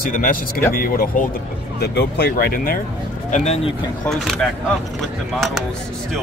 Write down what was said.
See the mesh is going to be able to hold the build plate right in there, and then you can close it back up with the models still.